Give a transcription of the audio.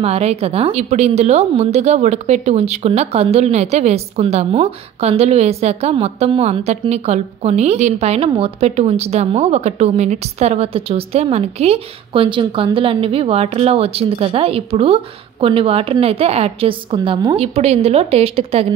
మారాయి కదా. ఇప్పుడు ఇందులో ముందుగా ఉడకపెట్టి ఉంచుకున్న కందులను అయితే వేసుకుందాము. కందులు వేసాక మొత్తము అంతటిని కలుపుకొని దీనిపైన మూత పెట్టి ఉంచుదాము. ఒక 2 మినిట్స్ తర్వాత చూస్తే మనకి కొంచెం కందులు అనేవి వాటర్లో వచ్చింది కదా. ఇప్పుడు కొన్ని వాటర్ని అయితే యాడ్ చేసుకుందాము. ఇప్పుడు ఇందులో టేస్ట్కి తగిన